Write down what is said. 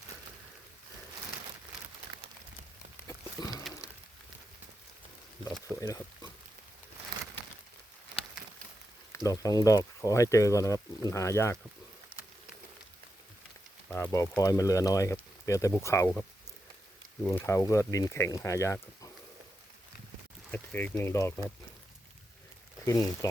ดอกสวยนะครับ ดอกสองดอกขอให้เจอก่อนนะครับ มันหายากครับ ป่าบ่อพลอยมันเหลือน้อยครับเหลือแต่ภูเขาครับ อยู่บนเขาก็ดินแข็งหายากครับ เจออีกหนึ่งดอกครับ ขึ้นส